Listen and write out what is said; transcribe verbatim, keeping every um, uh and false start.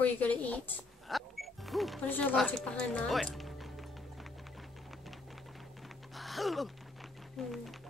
You go to eat. What is your logic behind that? Hmm.